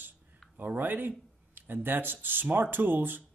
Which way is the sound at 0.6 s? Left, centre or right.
Right.